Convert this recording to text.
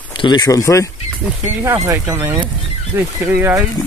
Tu deixou, não foi? Deixei já velho também, né? Deixei aí.